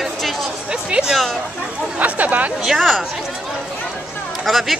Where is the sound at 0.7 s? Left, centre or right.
Centre.